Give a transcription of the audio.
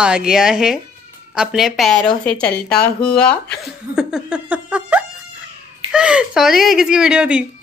आ गया है अपने पैरों से चलता हुआ। समझ गए किसकी वीडियो थी?